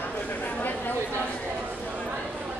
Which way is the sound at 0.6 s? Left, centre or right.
Left.